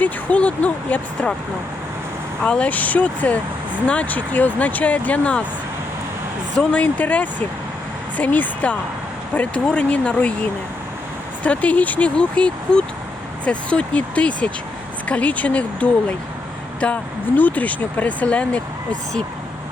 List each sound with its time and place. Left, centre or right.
0.0 s speech: left
2.4 s speech: centre
6.6 s speech: left
11.4 s speech: left